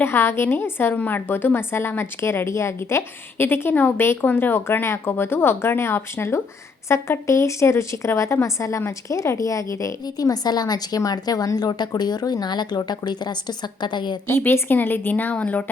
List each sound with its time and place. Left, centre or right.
0.0 s a woman's voice: left
14.3 s a woman's voice: left